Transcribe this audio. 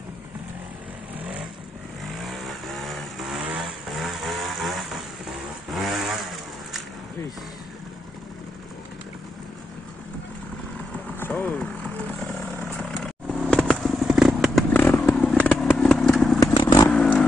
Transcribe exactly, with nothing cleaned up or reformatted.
Wis. Oh.